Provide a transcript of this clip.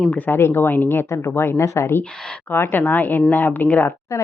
இந்த சாரீ எங்கே வாங்கினீங்க, எத்தனை ரூபாய், என்ன சாரீ, காட்டனா என்ன அப்படிங்கிற அத்தனை.